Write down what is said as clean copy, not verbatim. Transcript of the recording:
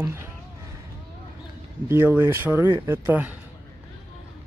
Белые шары — это